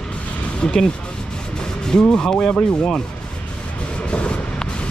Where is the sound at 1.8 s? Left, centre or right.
Centre.